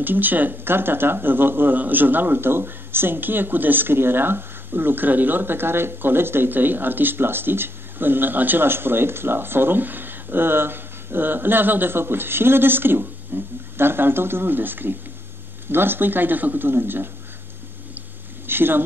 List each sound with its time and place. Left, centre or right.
0.0 s speech: right
18.5 s speech: right